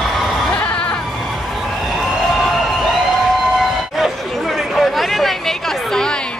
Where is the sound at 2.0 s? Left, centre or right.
Centre.